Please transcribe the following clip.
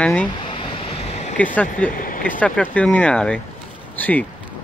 Anni che sta per terminare. Sì.